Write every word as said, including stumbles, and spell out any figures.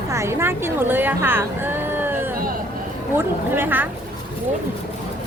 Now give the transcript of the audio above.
ไข่น่ากินหมดเลยอะค่ะ เออ วุ้นใช่ไหมคะ วุ้น